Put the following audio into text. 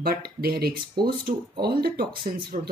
But they are exposed to all the toxins from the